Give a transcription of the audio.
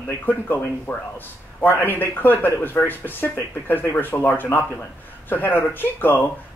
They couldn't go anywhere else. Or, I mean, they could, but it was very specific because they were so large and opulent. So Gerardo Chico